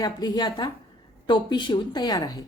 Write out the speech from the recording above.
आपली ही आता टोपी शिवून तयार आहे.